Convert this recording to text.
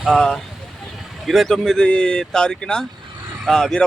29 తారీఖున వీర.